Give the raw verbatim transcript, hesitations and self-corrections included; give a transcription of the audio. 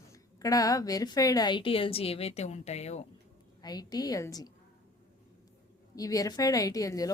ఇక్కడ verified ITLG ఏవైతే ఉంటాయో, ఐటీఎల్జీ, ఈ వెరిఫైడ్ ఐటీఎల్జీలో.